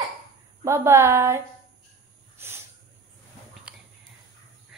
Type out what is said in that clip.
Bye bye.